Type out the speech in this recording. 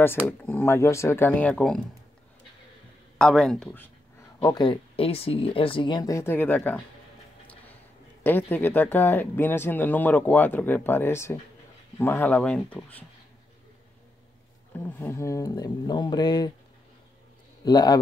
Mayor cercanía con Aventus. Ok, el siguiente es este que está acá. Este que está acá viene siendo el número 4, que parece más al Aventus. El nombre, la.